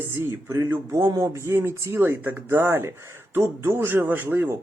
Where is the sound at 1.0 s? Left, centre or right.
Right.